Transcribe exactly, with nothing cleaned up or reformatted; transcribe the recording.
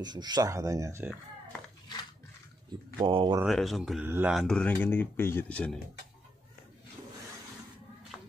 Susah katanya sih. Iki power iso nglandur ning kene iki piye gitu jane.